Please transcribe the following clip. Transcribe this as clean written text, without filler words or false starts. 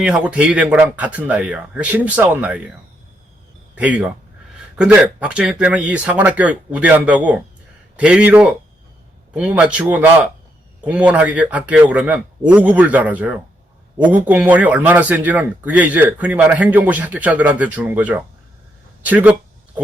중위하고 대위된 거랑 같은 나이야. 그러니까 신입사원 나이예요. 대위가. 근데 박정희 때는 이 사관학교 우대한다고 대위로 복무 마치고 나 공무원 할게요 그러면 5급을 달아줘요. 5급 공무원이 얼마나 센지는 그게 이제 흔히 말하는 행정고시 합격자들한테 주는 거죠. 7급.